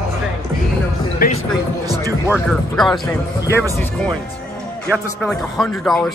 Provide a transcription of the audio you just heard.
Basically, this dude worker, forgot his name, he gave us these coins. You have to spend like $100.